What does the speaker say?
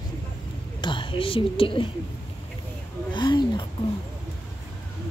Kay city eh. Ay, nako.